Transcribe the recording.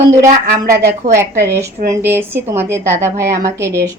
বন্ধুরা, আমরা দেখো একটা রেস্টুরেন্টে এসেছি। তোমাদের দাদা ভাই আমাকে।